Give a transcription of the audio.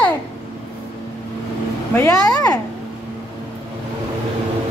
भैया आए?